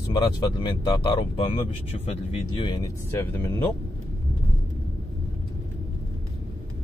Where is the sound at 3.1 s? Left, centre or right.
Centre.